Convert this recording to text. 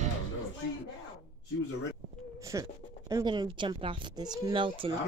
I don't know. She was already. I'm gonna jump off this mountain.